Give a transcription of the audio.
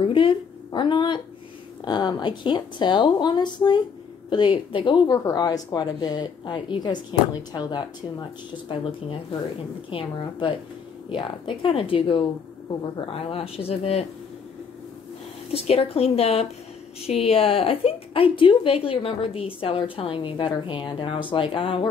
Rooted or not. I can't tell, honestly, but they go over her eyes quite a bit. You guys can't really tell that too much just by looking at her in the camera, but yeah, they kind of do go over her eyelashes a bit. Just get her cleaned up. She, I think I do vaguely remember the seller telling me about her hand, and I was like, we're